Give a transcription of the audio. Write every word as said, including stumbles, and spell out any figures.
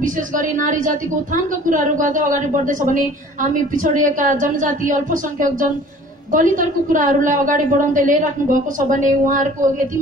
विशेष गरी नारी जातिको उत्थानका कुराहरू गर्दै अगाडि बढ्दैछ भने हामी पिछडिएका जनजाति, अल्पसङ्ख्यक जन दलितहरूको कुराहरूलाई अगाडि बढाउँदै ल्याइराख्नु भएको छ भने उहाँहरूको यति।